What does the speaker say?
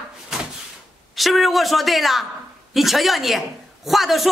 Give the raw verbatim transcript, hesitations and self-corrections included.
是不是我说对了？你瞧瞧你，话都说。